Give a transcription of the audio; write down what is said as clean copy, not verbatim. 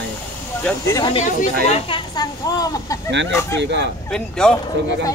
เดี๋ยวจะให้มี สั่งท่อมา งั้น FC ก็ เป็นเดี๋ยว ส่งกำลัง